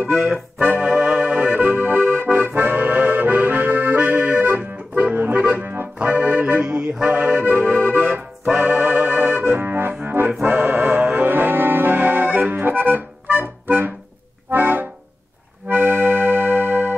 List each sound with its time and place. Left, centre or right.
0.1 s music: right
2.3 s accordion: right
5.9 s music: right
7.1 s accordion: right
10.4 s music: right
14.5 s accordion: right